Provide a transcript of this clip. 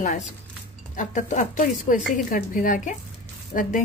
अब तो इसको ऐसे ही घट भिगा के रख देंगे।